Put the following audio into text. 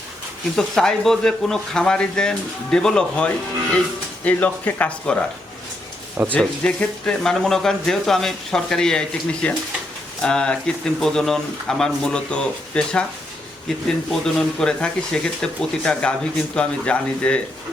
কিন্তু চাইবো যে কোনো খামারি যেন ডেভেলপ হয়, এই এই লক্ষ্যে কাজ করার। যে ক্ষেত্রে মানে মনে করেন, যেহেতু আমি সরকারি এআই টেকনিশিয়ান, কৃত্রিম প্রজনন আমার মূলত পেশা, কৃত্রিম প্রজনন করে থাকি, সেক্ষেত্রে প্রতিটা গাভী কিন্তু আমি জানি যে।